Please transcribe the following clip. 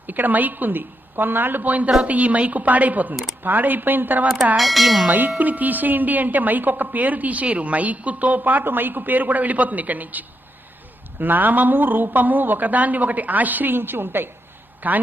ఇక్కడ మైక్ ఉంది, కొన్నాళ్ళు పోయిన తర్వాత ఈ మైకు పాడైపోతుంది. పాడైపోయిన తర్వాత ఈ మైకుని తీసేయండి అంటే మైక్ ఒక్క పేరు తీసేయరు, మైకుతో పాటు మైకు పేరు కూడా వెళ్ళిపోతుంది ఇక్కడి నుంచి. నామము రూపము ఒకదాన్ని ఒకటి ఆశ్రయించి ఉంటాయి. కానీ